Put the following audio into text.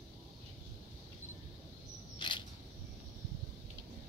(no speech)